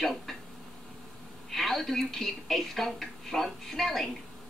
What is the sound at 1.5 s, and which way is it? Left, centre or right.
Speech, centre.